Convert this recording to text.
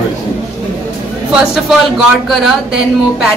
First of all ଗଡ୍ଙ୍କର, ଦେନ୍ ମୋ।